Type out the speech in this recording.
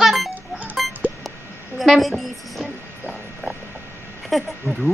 Enggak, dia di.